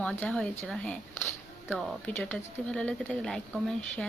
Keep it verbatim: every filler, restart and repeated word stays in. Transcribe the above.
মজা হয়েছিল। হ্যাঁ, তো ভিডিওটা যদি ভালো লাগে থাকে like, comment, share.